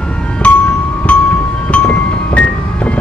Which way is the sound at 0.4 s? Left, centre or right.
Left.